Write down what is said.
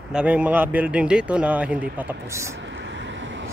Daming mga building dito na hindi pa tapos.